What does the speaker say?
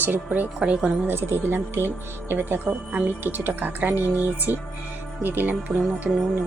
গ্যাসের উপরে কড়াই গরম হয়ে গেছে, দিয়ে দিলাম তেল। এবার দেখো আমি কিছুটা কাঁকড়া নিয়ে নিয়েছি, দিয়ে দিলাম পরিমাণ মতো নুন।